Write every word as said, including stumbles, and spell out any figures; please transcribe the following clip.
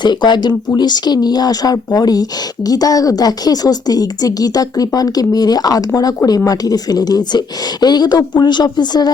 কয়েকজন পুলিশকে নিয়ে আসার পরই গীতা দেখে স্বস্তিক যে গীতা কৃপানকে মেরে আধমরা করে মাটিতে ফেলে দিয়েছে। এদিকে তো পুলিশ অফিসাররা।